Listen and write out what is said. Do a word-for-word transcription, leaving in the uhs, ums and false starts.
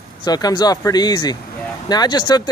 So it comes off pretty easy. Yeah. Now I just took